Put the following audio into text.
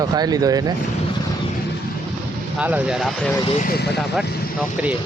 ખાઈ લીધો એને. હાલો યાર, આપણે હવે જઈશું ફટાફટ નોકરીએ.